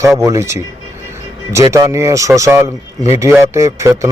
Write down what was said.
বলেছি, যেটা নিয়ে সোশ্যাল মিডিয়াতে ফেতনা।